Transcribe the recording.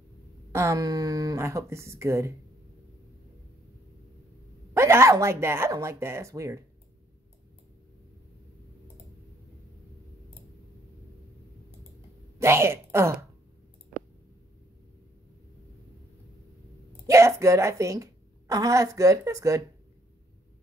I hope this is good. But no, I don't like that. I don't like that. That's weird. Dang it. Ugh. Yeah, that's good, I think. Uh-huh, that's good. That's good.